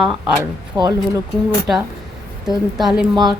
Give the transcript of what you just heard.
আর ফল হলো কুমড়োটা। তো তাহলে মা।